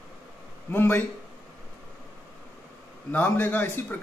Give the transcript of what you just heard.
मुंबई नाम लेगा। इसी प्रकार।